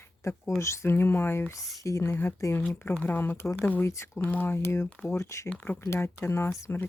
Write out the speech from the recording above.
Також знімаю всі негативні програми, кладовицьку магію, порчі, прокляття на смерть.